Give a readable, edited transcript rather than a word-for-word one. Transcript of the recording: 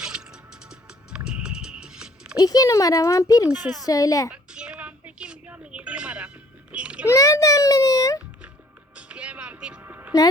2 numara vampir misin? Söyle. Bak diğer vampir kim biliyor musun? 7 numara. 7 Nereden bileyim? Diğer vampir.